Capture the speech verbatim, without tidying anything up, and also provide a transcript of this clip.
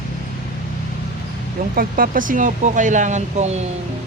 Yung pagpapasingaw po, kailangan pong